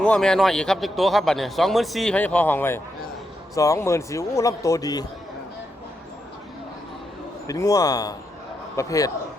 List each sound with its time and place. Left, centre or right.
0.0 s a man's voice: centre
7.4 s a man's voice: centre